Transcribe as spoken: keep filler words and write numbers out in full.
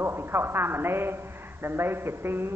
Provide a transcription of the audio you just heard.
ភិក្ខុសាមណេរ ដើម្បីជាទី